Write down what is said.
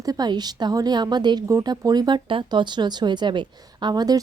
পারিস তাহলে আমাদের গোটা পরিবারটা তছনছ হয়ে যাবে। আমাদের।